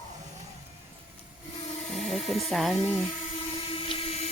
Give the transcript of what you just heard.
โอ้ยคุณสามี